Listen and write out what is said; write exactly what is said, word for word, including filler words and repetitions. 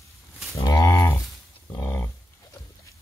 (no speech)